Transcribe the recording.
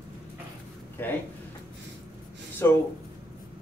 Okay? So